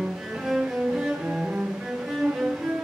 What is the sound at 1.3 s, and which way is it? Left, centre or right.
Cello, right.